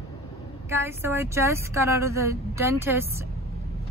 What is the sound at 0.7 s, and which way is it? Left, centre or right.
Speech, centre.